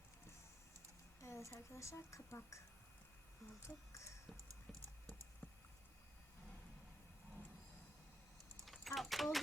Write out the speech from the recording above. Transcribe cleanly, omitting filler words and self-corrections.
Evet arkadaşlar, kapak aldık. Oldu.